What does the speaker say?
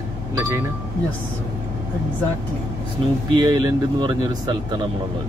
അല്ലേ Shaina? Yes, exactly. Snoopy island എന്ന് പറഞ്ഞൊരു സ്ഥലത്താണ് നമ്മളുള്ളത്.